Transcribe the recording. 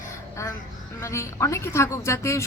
মানে অনেকে থাকুক যাতে।